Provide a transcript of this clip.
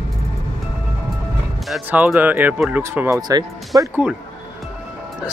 That's how the airport looks from outside. Quite cool.